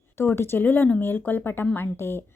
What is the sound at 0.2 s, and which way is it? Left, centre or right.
Speech, left.